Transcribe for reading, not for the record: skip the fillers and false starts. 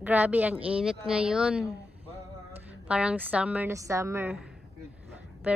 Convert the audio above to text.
Grabe ang init ngayon. Parang summer na summer.